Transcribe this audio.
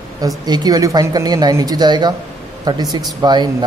ए की value find करनी है, 9 नीचे जाएगा, 36 बाई।